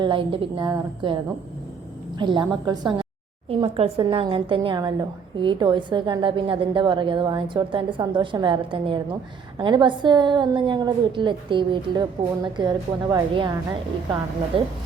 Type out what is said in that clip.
അതിന്റെ പിന്നാലെ നടക്കുമായിരുന്നു. എല്ലാ മക്കൾസും അങ്ങനെ, ഈ മക്കൾസെല്ലാം അങ്ങനെ തന്നെയാണല്ലോ. ഈ ടോയ്സ് കണ്ടാൽ പിന്നെ അതിന്റെ പുറകെ അത് വാങ്ങിച്ചു കൊടുത്തതിന്റെ സന്തോഷം വേറെ തന്നെയായിരുന്നു. അങ്ങനെ ബസ് വന്ന് ഞങ്ങൾ വീട്ടിലെത്തി. വീട്ടിൽ കയറി പോകുന്ന വഴിയാണ് ഈ കാണുന്നത്.